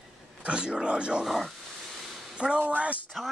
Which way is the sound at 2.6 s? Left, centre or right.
Right.